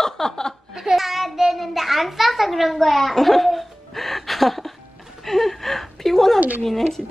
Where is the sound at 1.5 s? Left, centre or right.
Centre.